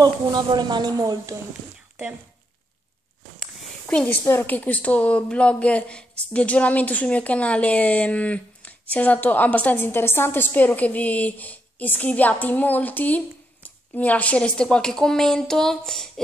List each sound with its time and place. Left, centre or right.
0.0 s a woman's voice: right
3.8 s speech: centre
4.2 s a woman's voice: left
4.5 s speech: left; by 16.1 s centre